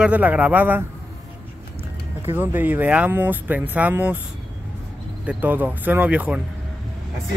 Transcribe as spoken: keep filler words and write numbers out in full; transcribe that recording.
De la grabada. Aquí es donde ideamos, pensamos de todo. ¿Sí o no, viejón? Así.